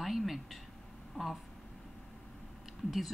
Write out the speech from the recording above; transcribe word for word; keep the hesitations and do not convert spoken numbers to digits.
Alignment of these.